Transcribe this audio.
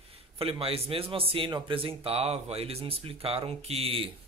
Falei, mas mesmo assim não apresentava. Eles me explicaram que